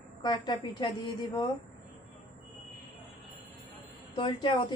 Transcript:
কয়েকটা পিঠা দিয়ে দিব। তৈলটা অতি